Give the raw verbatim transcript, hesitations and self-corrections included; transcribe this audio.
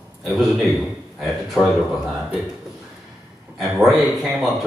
It was new, had the trailer behind it. And Ray came up to